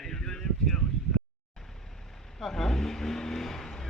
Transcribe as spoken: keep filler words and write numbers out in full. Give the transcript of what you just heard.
Eldivenlerimi çıkaramamışım. Aha.